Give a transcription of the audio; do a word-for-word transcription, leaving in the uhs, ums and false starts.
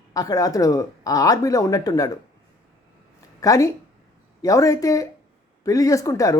అక్కడ అతను ఆ ఆర్మీలో ఉన్నట్టున్నాడు. కానీ ఎవరైతే పెళ్లి చేసుకుంటారో.